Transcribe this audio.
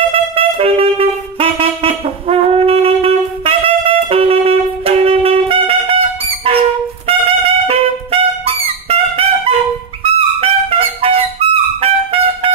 (no speech)